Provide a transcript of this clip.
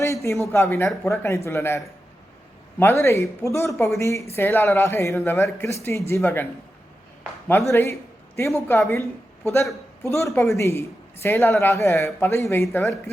திமுகவினர் புறக்கணித்துள்ளனர். மதுரை புதூர் பகுதி செயலாளராக இருந்தவர் கிறிஸ்டி ஜீவகன். மதுரை திமுகவில் புதூர் பகுதி செயலாளராக பதவி வகித்தவர்.